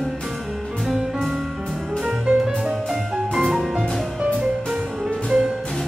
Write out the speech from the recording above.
(no speech)